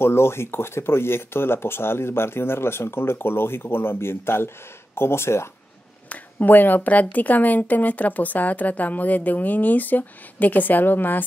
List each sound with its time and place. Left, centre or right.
0.0 s speech: left
6.0 s speech: left